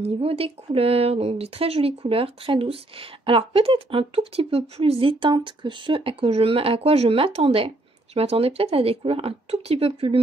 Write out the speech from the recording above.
Au niveau des couleurs, donc des très jolies couleurs, très douces. Alors peut-être un tout petit peu plus éteintes que ce à quoi je m'attendais. Je m'attendais peut-être à des couleurs un tout petit peu plus